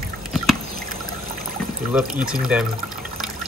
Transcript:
He loved eating them.